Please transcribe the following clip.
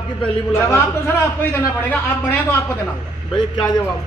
आपकी पहली मुलाकात। जवाब तो सर आपको ही देना पड़ेगा, आप बड़े हैं तो आपको देना होगा। भाई क्या जवाब?